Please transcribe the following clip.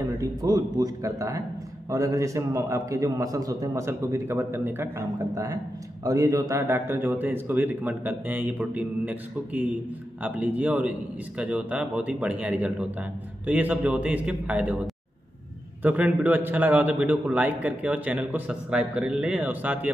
Immunity को boost करता है। और अगर जैसे आपके जो मसल्स होते हैं मसल को भी रिकवर करने का काम करता है। और ये जो होता है डॉक्टर जो होते हैं इसको भी रिकमेंड करते हैं ये प्रोटीनेक्स को कि आप लीजिए और इसका जो होता है बहुत ही बढ़िया रिजल्ट होता है। तो ये सब जो होते हैं इसके फ़ायदे होते हैं। तो फ्रेंड वीडियो अच्छा लगा हो तो वीडियो को लाइक करके और चैनल को सब्सक्राइब कर ले और साथ ही।